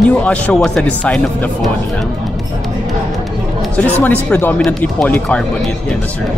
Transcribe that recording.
You show us the design of the phone lang. So this one is predominantly polycarbonate, yes, sir?